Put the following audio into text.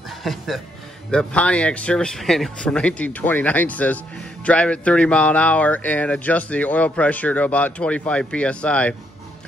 The Pontiac service manual from 1929 says drive at 30 mile an hour and adjust the oil pressure to about 25 PSI.